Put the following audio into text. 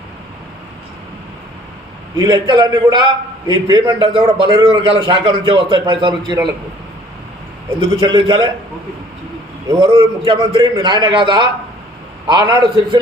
ఈ లెక్కలన్నీ కూడా, ఈ పేమెంట్ అంతా కూడా బలహీన వర్గాల శాఖ నుంచే వస్తాయి పైసలు చీరలకు. ఎందుకు చెల్లించాలి? ఎవరు ముఖ్యమంత్రి? మీ నాయన కాదా? ఆనాడు సిరిసిల్ల.